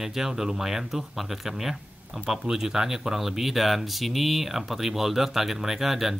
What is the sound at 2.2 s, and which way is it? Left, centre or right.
A man's voice, centre.